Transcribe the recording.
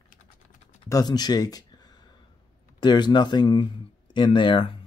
Doesn't shake. There's nothing in there.